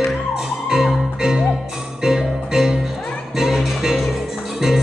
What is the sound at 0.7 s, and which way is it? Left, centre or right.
Music, centre.